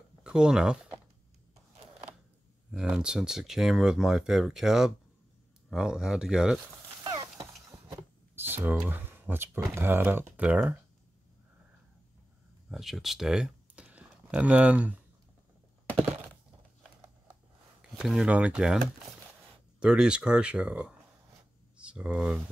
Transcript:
Cool enough. And since it came with my favorite cab, well, I had to get it. So let's put that up there. That should stay. And then continued on again. 30s Car Show. So